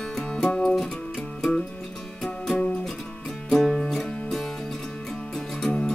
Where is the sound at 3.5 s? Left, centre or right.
Centre.